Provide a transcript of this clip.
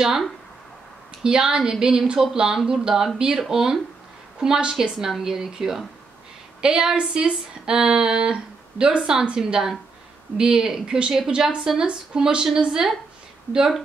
Yani benim toplam burada 1.10 kumaş kesmem gerekiyor. Eğer siz 4 santimden bir köşe yapacaksanız kumaşınızı 4.